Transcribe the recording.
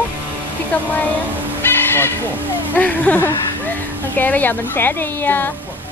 Chikamai. Ok, bây giờ mình sẽ đi.